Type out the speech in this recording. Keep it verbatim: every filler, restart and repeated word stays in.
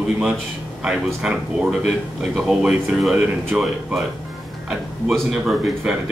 Much. I was kind of bored of it like the whole way through. I didn't enjoy it, but I wasn't ever a big fan of.